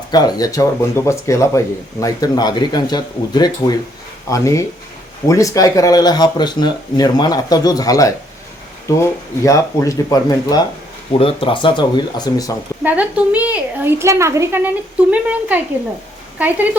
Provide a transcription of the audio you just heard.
तात्काळ याच्यावर बंदोबस्त केला पाहिजे, नाहीतर नागरिकांच्यात उद्रेक होईल आणि पोलीस काय करायला लागला हा प्रश्न निर्माण आता जो झाला आहे तो या पोलीस डिपार्टमेंटला पुढं त्रासाचा होईल असं मी सांगतो. दादा, तुम्ही इथल्या नागरिकांनी आणि तुम्ही मिळून काय केलं? काहीतरी.